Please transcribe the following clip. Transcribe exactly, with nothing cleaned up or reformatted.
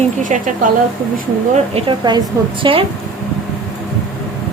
Pinkish একটা colour, খুবই সুন্দর। এটার প্রাইস হচ্ছে।